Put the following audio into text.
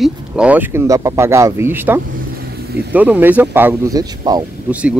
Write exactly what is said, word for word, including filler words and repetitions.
Lógico que não dá pra pagar à vista. E todo mês eu pago duzentos pau do seguro.